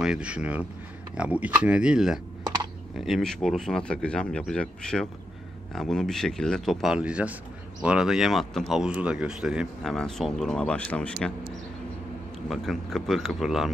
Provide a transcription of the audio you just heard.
Düşünüyorum. Ya bu içine değil de emiş borusuna takacağım. Yapacak bir şey yok. Yani bunu bir şekilde toparlayacağız. Bu arada yem attım. Havuzu da göstereyim hemen son duruma başlamışken. Bakın kıpır kıpırlar.